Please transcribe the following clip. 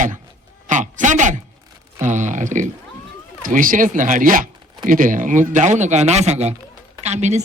हा सांबार. हा, अरे, विषयच ना हाड. या इथे, मग जाऊ नका. नाव सांगा. कामिनी.